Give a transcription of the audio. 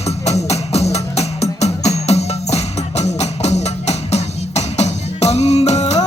പന്ത.